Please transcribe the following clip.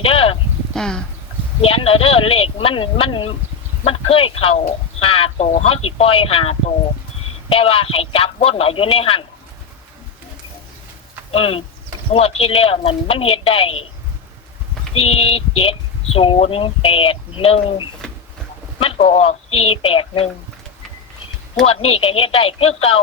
เด้อ จ้า เขียนเอาเด้อ เลขมันเคยเข้าห้าโต เฮาสิปล่อยห้าโต แต่ว่าให้จับวนเอาอยู่ในหั่น งวดที่แล้วนั่นมันเฮ็ดได้ 47081 มันก็ออก 481 งวดนี้ก็เฮ็ดได้คือเก่า